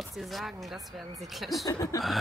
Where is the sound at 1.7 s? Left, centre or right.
Left.